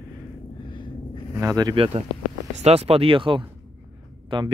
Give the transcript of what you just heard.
Надо, ребята. Стас подъехал. Там.